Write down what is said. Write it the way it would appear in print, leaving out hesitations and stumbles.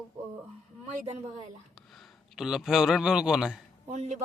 मैदान बघायला. तुला फेवरेट बॉल कोण आहे? ओनली.